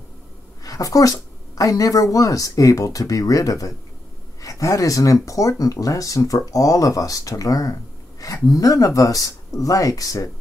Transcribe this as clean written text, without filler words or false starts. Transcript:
Of course, I never was able to be rid of it. That is an important lesson for all of us to learn. None of us likes it.